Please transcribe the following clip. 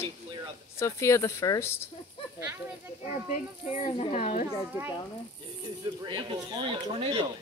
Sofia the First. Or a big chair in the house. You guys get down there? It's forming a tornado.